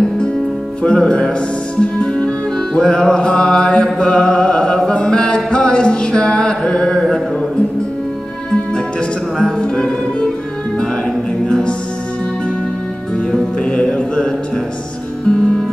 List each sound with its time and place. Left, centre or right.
0.8 s music: centre
9.4 s music: centre
11.4 s music: centre
13.3 s music: left